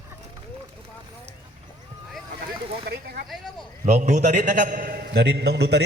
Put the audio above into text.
ลองดูตาริศนะครับนรินทร์ลองดูตาริศ